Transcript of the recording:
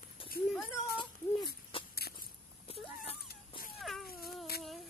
Ano?